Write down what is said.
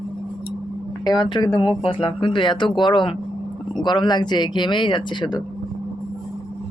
এইমাত্র কিন্তু মুখ মুছলাম, কিন্তু এত গরম গরম লাগছে, ঘেমেই যাচ্ছে শুধু।